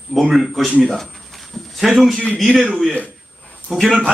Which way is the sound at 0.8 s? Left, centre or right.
Centre.